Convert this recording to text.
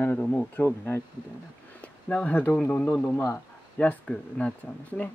なるともう興味ないみたいな。だからどんどんどんどん安くなっちゃうんですね。